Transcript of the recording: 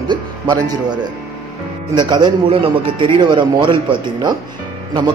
வந்து மறைஞ்சிருவார். இந்த கதையின் மூலம் நமக்கு தெரியற வர மாரல் பார்த்தீங்கன்னா, நம்ம